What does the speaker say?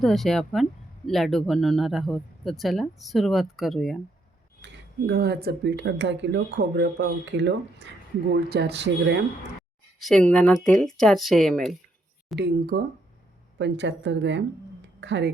असे आपण लाडू बनवणार आहोत. तर चला सुरुवात करूया. गव्हाचं पीठ अर्धा किलो, खोबरं पाव किलो, गूळ 400 ग्रॅम, शेंगदाणा तेल 400 ml, डिंक 75 ग्रॅम, खारीक.